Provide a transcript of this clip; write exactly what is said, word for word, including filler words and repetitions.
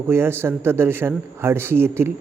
बघूया संत दर्शन हाडशी येथील.